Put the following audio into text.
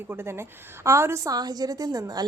കൂടി തന്നെ ആ ഒരു സാഹചര്യത്തിൽ നിന്ന്.